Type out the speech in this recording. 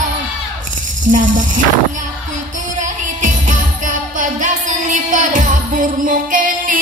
Nabaknang nga kultura iti akapadasan ni parabur mo ken.